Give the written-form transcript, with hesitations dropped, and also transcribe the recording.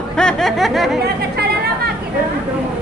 Quiero que echarle a la máquina.